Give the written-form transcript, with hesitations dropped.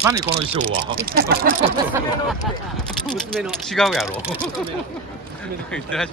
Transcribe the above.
何この衣装は。娘の。違うやろ。いってらっしゃい。